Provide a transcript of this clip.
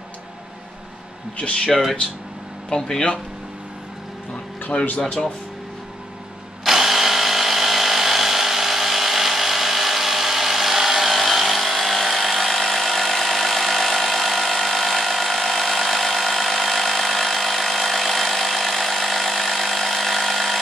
And just show it pumping up. I close that off.